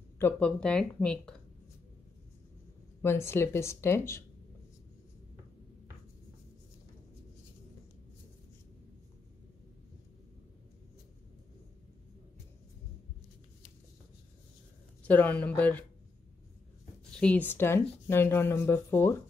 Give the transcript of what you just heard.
Top of that make one slip stitch. So round number 3 is done. Now in round number 4,